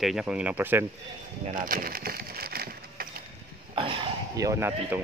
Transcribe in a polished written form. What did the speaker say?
Niya kung ilang percent. Tingnan natin. I-on natin itong.